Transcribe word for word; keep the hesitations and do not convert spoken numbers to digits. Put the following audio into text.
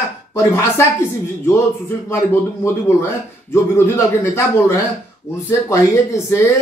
परिभाषा किसी, जो सुशील कुमार मोदी बोल रहे हैं, जो विरोधी दल के नेता बोल रहे हैं, उनसे कहिए कि से।